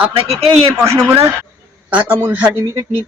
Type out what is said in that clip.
আপনাকে এই এই প্রশ্নগুলো তাকামুল সার্টিফিকেট।